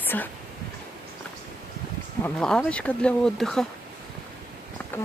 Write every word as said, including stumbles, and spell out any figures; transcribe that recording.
Вон лавочка для отдыха.